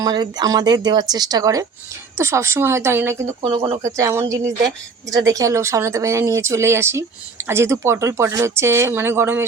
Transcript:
আমাদের দেওয়ার চেষ্টা করে। তো সবসময় হয়তো আনি না, কিন্তু কোনো কোনো ক্ষেত্রে এমন জিনিস দেয় যেটা দেখে আর লোভ সামলাতে পারি না, নিয়ে চলেই আসি। আর যেহেতু পটল হচ্ছে মানে গরমের।